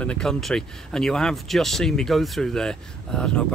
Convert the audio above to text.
In the country, and you have just seen me go through there, I don't know,